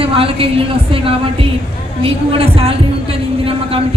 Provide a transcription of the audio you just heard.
వాళ్ళకే ఇల్లులు వస్తాయి కాబట్టి మీకు కూడా శాలరీ ఉంటుంది ఇందిరమ్మ కమిటీ.